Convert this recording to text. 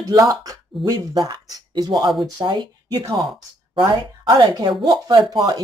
Luck with that is what I would say. You can't, right? I don't care what third party.